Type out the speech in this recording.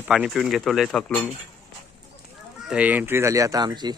पाणी पिऊन घेतो, लय थकलो मी. ते एंट्री झाली आता आमची.